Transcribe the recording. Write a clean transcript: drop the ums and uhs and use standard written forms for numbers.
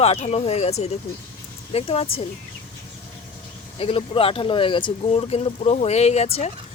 আঠালো হয়ে গেছে, দেখুন, দেখতে পাচ্ছেন? এগুলো পুরো আঠালো হয়ে গেছে, গুড় কিন্তু পুরো হয়েই গেছে।